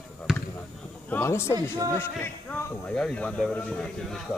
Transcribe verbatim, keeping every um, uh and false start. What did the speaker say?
Oh, ma che stai dicendo? Oh, ma capì quando è venuto in.